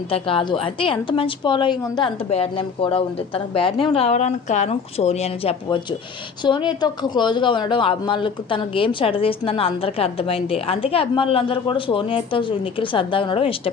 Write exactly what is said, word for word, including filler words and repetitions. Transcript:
కాదు. అయితే ఎంత మంచి ఫాలోయింగ్ ఉందో అంత బ్యాడ్ నేమ్ కూడా ఉంది. తనకు బ్యాడ్ నేమ్ రావడానికి కారణం సోనియా అని చెప్పవచ్చు. సోనియాతో క్లోజ్గా ఉండడం అభిమానులకు తన గేమ్ చెడదీస్తుందని అందరికీ అర్థమైంది. అందుకే అభిమానులందరూ కూడా సోనియాతో నిఖిల్ సరదాగా ఉండడం ఇష్టం.